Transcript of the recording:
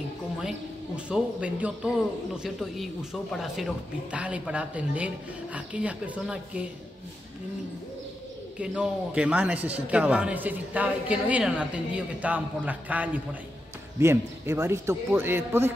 Como es, usó, vendió todo, ¿no es cierto? Y usó para hacer hospitales, para atender a aquellas personas que no... Que más necesitaban. Que más necesitaban y que no eran atendidos, que estaban por las calles, por ahí. Bien, Evaristo, ¿podés